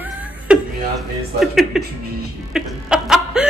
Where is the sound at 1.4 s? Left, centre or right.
Centre.